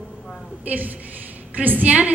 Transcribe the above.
If Christianity.